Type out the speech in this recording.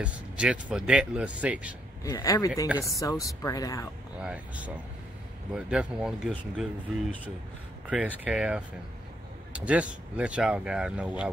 Just for that little section. Yeah, everything is so spread out. Right, so, but definitely want to give some good reviews to Crescaf and just let y'all guys know why